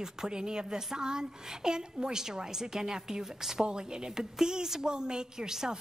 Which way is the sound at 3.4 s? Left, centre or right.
Centre.